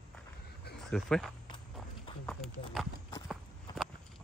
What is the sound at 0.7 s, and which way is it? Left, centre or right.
Speech, centre.